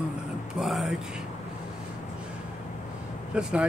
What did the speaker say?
And bike. That's nice.